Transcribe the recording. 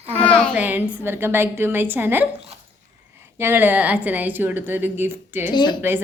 Hello friends, welcome back to my channel. ഞങ്ങൾ അച്ഛൻ അയച്ചു കൊടുത്തൊരു ഗിഫ്റ്റ് സർപ്രൈസ്.